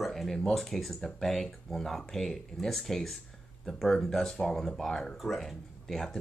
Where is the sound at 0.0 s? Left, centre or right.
Centre.